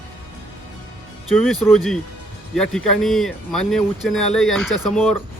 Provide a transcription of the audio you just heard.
24 रोजी या ठिकाणी माननीय उच्च न्यायालय यांच्यासमोर.